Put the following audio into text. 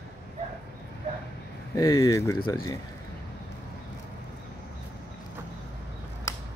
Ei, gurizadinha.